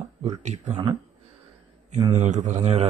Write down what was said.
ഒരു ടിപ്പാണ് ഇന്ന് നിങ്ങൾക്ക് പറഞ്ഞു തരാൻ.